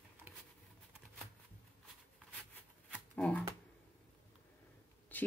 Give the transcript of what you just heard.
Ó.